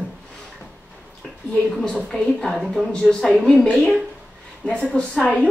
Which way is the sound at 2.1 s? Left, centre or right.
Centre.